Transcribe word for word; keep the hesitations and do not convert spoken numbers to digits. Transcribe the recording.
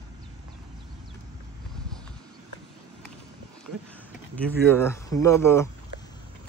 Okay. Give you another.